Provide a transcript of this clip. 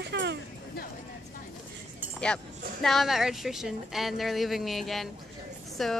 Yep. Now I'm at registration and they're leaving me again. So.